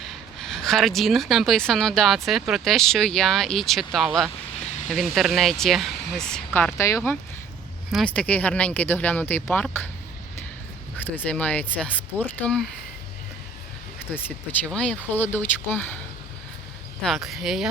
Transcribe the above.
Хардін написано, да, це про те, що я і читала в інтернеті. Ось карта його. Ось такий гарненький доглянутий парк. Хтось займається спортом, хтось відпочиває в холодочку. Так, я